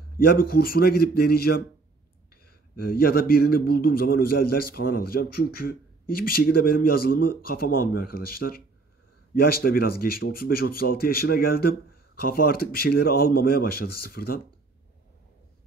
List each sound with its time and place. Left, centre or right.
0.2 s speech: left
2.9 s speech: left